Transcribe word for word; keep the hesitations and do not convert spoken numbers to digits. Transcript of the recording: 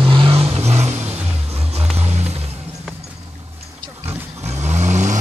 Çok kötü.